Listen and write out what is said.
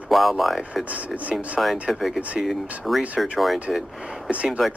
Wildlife. It seems scientific. It seems research-oriented. It seems like